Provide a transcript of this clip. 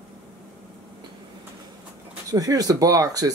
So here's the box.